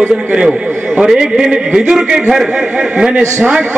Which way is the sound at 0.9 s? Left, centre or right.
Centre.